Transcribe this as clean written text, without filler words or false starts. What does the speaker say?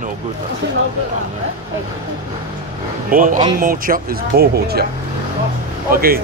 No good. Bo Ang Mo Chiap is Boho Chiap. Okay.